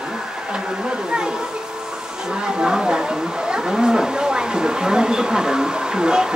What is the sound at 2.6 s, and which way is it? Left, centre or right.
Speech, centre.